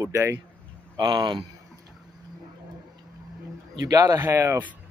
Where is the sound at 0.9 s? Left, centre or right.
Right.